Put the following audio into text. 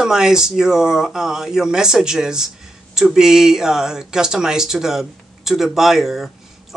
Customize your messages to be customized to the buyer.